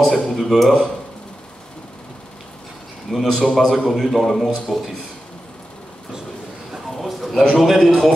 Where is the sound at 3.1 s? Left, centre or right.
Left.